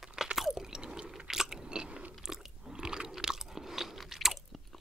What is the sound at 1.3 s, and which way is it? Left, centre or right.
Biting, centre.